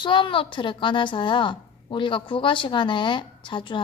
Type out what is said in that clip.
수업 노트를 꺼내서요. 우리가 국어 시간에 자주